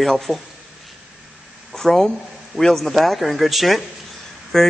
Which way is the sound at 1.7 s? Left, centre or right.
Centre.